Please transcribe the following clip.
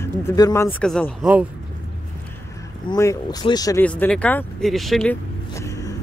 Доберман сказал: «Гав». Мы услышали издалека и решили.